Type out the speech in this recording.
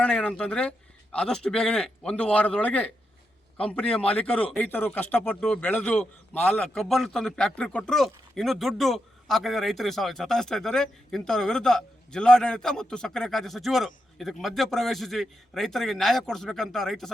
ಕಾರಣ ಏನಂತಂದರೆ, ಆದಷ್ಟು ಬೇಗನೆ ಒಂದು ವಾರದೊಳಗೆ ಕಂಪನಿಯ ಮಾಲೀಕರು ರೈತರು ಕಷ್ಟಪಟ್ಟು ಬೆಳೆದು ಕಬ್ಬನ್ನು ತಂದು ಫ್ಯಾಕ್ಟ್ರಿ ಕೊಟ್ಟರು ಇನ್ನೂ ದುಡ್ಡು ಹಾಕದೆ ರೈತರಿಗೆ ಸತಾಯಿಸ್ತಾ ಇದ್ದಾರೆ. ಇಂಥವ್ರ ವಿರುದ್ಧ ಜಿಲ್ಲಾಡಳಿತ ಮತ್ತು ಸಕ್ಕರೆ ಖಾತೆ ಸಚಿವರು ಇದಕ್ಕೆ ಮಧ್ಯ ಪ್ರವೇಶಿಸಿ ರೈತರಿಗೆ ನ್ಯಾಯ ಕೊಡಿಸ್ಬೇಕಂತ ರೈತ.